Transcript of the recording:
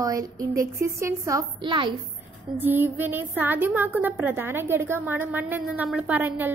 In the existence of life. ജീവനെ സാധ്യമാക്കുന്ന പ്രധാന ഘടകമാണ് മണ്ണെന്ന് നമ്മൾ പറഞ്ഞല്ലോ.